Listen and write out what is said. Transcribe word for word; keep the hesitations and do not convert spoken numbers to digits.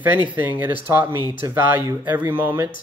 If anything, it has taught me to value every moment.